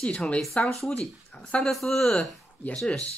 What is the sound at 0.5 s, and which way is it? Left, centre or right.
Speech, centre.